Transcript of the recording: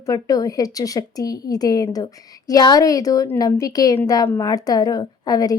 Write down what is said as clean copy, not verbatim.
ಪಟ್ಟು ಹೆಚ್ಚು ಶಕ್ತಿ ಇದೆ ಎಂದು. ಯಾರು ಇದು ನಂಬಿಕೆಯಿಂದ ಮಾಡ್ತಾರೋ ಅವರಿಗೆ.